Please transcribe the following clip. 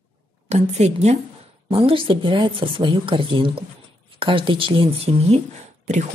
В конце дня малыш забирается в свою корзинку, и каждый член семьи приходит.